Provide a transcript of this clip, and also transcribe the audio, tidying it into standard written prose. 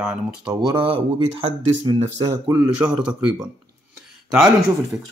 يعني متطورة وبيتحدث من نفسها كل شهر تقريبا. تعالوا نشوف الفكرة.